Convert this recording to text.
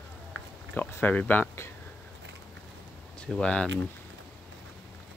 Got a ferry back to.